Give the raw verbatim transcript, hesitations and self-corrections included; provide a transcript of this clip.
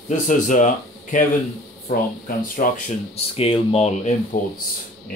This is uh, Kevin from Construction Scale Model Imports.